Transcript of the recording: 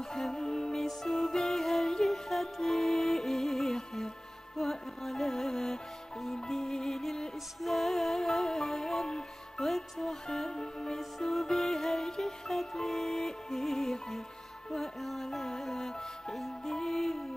تحمس بها الجهاد لإحياء وإعلاء دين الإسلام، وتحمس بها الجهاد لإحياء وإعلاء دين.